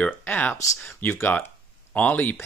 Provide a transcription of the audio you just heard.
Your apps, you've got Alipay.